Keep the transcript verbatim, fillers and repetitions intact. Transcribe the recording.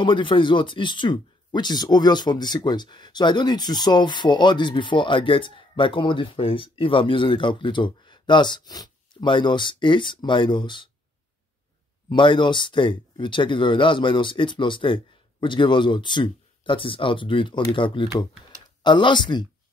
Common difference is what? Is two, which is obvious from the sequence. So I don't need to solve for all this before I get my common difference if I'm using the calculator. That's minus eight minus minus ten. If you check it very well, that's minus eight plus ten, which gave us what? two. That is how to do it on the calculator. And lastly,